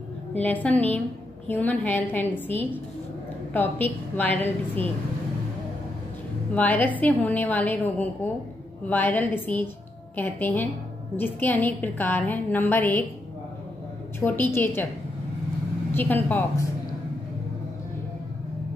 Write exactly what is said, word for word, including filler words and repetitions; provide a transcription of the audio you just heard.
Lesson name human health and disease, topic viral disease. Virus से होने वाले रोगों को वायरल डिसीज कहते हैं, जिसके अनेक प्रकार हैं। नंबर एक, छोटी चेचक, चिकन पॉक्स।